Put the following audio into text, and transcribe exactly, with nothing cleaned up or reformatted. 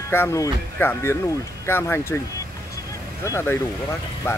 Cam lùi, cảm biến lùi, cam hành trình, rất là đầy đủ các bác. Bản.